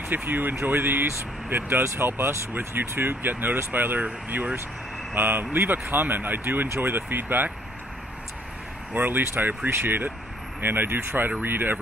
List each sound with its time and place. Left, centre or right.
0.1 s speech: right
2.5 s speech: right
5.1 s speech: right
8.9 s speech: right